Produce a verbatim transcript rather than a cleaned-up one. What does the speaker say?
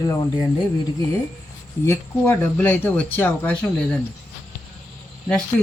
ఉంటాయండి. వీటికి ఎక్కువ డబ్బులు అయితే వచ్చే అవకాశం లేదండి. నెక్స్ట్.